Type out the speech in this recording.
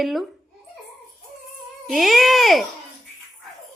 వెళ్ళు. ఏ.